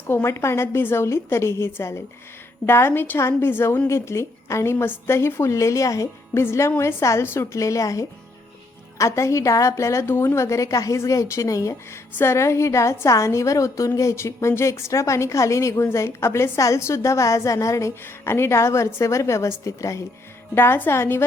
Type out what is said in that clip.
कोमट पाण्यात भिजवली तरीही चालेल. डाळ मी छान भिजवून घेतली आणि मस्तही फुललेली आहे. भिजल्यामुळे साल सुटलेले आहे. आता ही डाळ आपल्याला धुवून वगैरे काहीच घ्यायची नाही आहे. सरळ ही डाळ चाळणीवर ओतून घ्यायची, म्हणजे एक्स्ट्रा पाणी खाली निघून जाईल, आपले सालसुद्धा वाया जाणार नाही आणि डाळ वरचेवर व्यवस्थित राहील. डाळ चाळणीवर.